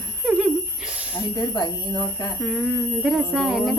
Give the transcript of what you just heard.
അതിന്റെ ഒരു ഭംഗി നോക്കാം. എന്ത് രസാ എന്നെ.